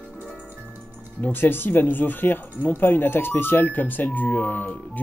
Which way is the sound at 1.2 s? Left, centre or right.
Left.